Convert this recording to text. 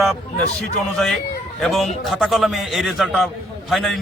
Sheet অনুযায়ী এবং খাতা কলমে এই রেজাল্টটা ফাইনালি।